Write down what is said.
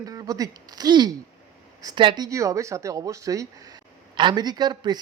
প্রতি কী স্ট্র্যাটেজি হবে, সাথে অবশ্যই আমেরিকার।